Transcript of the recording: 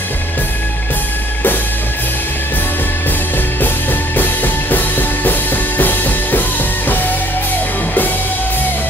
(no speech)